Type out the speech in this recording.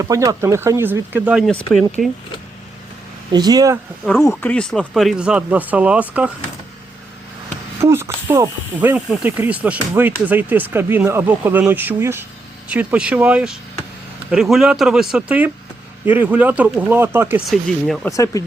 Понятно, механізм відкидання спинки. Є рух крісла вперед-зад на салазках. Пуск, стоп, вимкнути крісло, щоб вийти, зайти з кабіни або коли ночуєш чи відпочиваєш. Регулятор висоти і регулятор угла атаки сидіння. Оце під.